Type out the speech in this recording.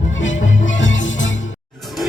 (no speech)